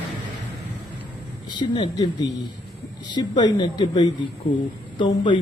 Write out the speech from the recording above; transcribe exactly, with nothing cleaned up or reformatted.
ရှစ်နဲ့တစ်တီရှစ်ပိတ်နဲ့တစ်ပိတ်တီကိုသုံးပိတ်။